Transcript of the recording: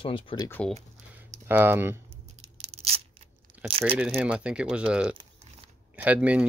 This one's pretty cool. I traded him, I think it was a Hedman